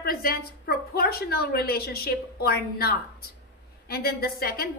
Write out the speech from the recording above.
Represents proportional relationship or not. And then the second